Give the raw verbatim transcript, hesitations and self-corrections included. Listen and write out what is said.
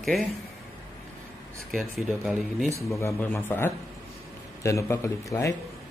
Oke, sekian video kali ini, semoga bermanfaat. Jangan lupa klik like.